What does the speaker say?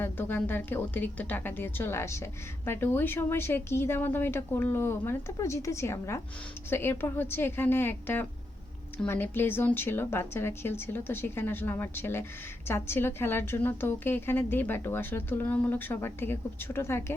দোকানদারকে অতিরিক্ত টাকা দিয়ে চলে আসে। বাট ওই সময় সে কী দামাদামিটা করলো, মানে তারপর জিতেছি আমরা। সো এরপর হচ্ছে এখানে একটা মানে প্লে জোন ছিল, বাচ্চারা খেলছিল। তো সেখানে আসলে আমার ছেলে চাচ্ছিল খেলার জন্য, তো ওকে এখানে দিই, বাট ও আসলে তুলনামূলক সবার থেকে খুব ছোট থাকে।